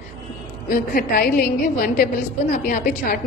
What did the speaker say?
खटाई लेंगे 1 टेबलस्पून। आप यहाँ पे चाट।